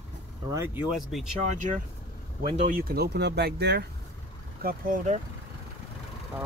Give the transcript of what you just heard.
All right, USB charger, window you can open up back there, cup holder. All